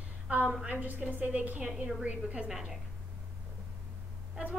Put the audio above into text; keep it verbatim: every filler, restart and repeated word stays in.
Um, I'm just gonna say they can't interbreed because magic. That's one.